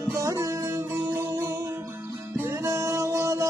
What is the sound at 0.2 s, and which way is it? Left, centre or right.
Music, right.